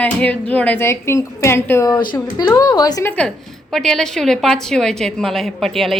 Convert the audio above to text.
हे जोडायचं. एक pink pant शिवले. पिलू, असे मत कर. पटियाला शिवले, पाच शिवायचे आहेत मला हे पटियाला.